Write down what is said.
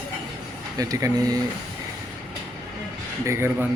या ठिकाणी बेघर.